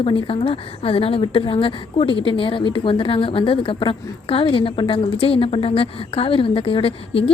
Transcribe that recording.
பண்ணியிருக்காங்களா, அதனால விட்டுடுறாங்க. கூட்டிக்கிட்டு நேராக வீட்டுக்கு வந்துடுறாங்க. வந்ததுக்கப்புறம் காவேரி என்ன பண்ணுறாங்க, விஜய் என்ன பண்ணுறாங்க, காவேரி வந்த கையோட எங்கே.